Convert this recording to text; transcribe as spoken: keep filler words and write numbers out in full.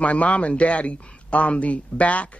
My mom and daddy on the back.